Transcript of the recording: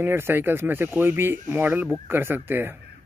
Cycles में से कोई भी मॉडल बुक कर सकते हैं।